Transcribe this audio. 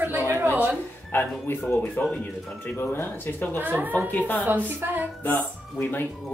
Later on. And we thought we knew the country, but we actually still got some funky facts that we might.